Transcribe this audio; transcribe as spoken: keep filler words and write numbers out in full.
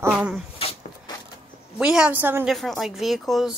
Um, we have seven different, like, vehicles.